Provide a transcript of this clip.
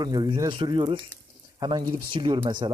Yüzüne sürüyoruz. Hemen gidip siliyor mesela.